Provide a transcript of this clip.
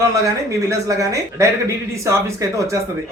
కానీ మీ విలేజ్ లో కానీ డైరెక్ట్ గా డిటిడిసి ఆఫీస్ కి అయితే వచ్చేస్తుంది.